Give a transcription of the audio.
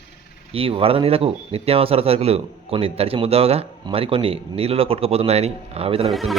ఈ వరద నీళ్లకు నిత్యావసర సరుకులు కొన్ని తడిచి ముద్దవగా మరికొన్ని నీళ్లలో కొట్టుకుపోతున్నాయని ఆవేదన వ్యక్తం.